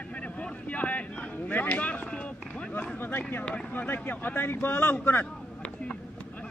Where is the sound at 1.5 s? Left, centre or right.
Left.